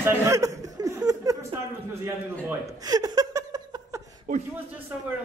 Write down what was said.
He first started when he was a young little boy. He was just somewhere.